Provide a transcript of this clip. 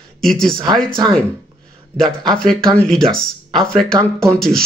It is high time that African leaders, African countries.